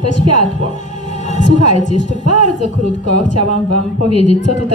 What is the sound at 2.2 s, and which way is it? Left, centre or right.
Speech, right.